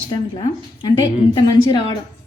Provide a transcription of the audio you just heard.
ఇష్టం ఇట్లా అంటే ఇంత మంచి రావడం.